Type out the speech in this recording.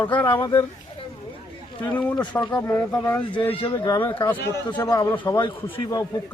সরকার আমাদের তৃণমূলের সরকার মমতা ব্যানার্জি যে হিসেবে গ্রামের কাজ করতেছে বা আমরা সবাই খুশি বা উপকৃত।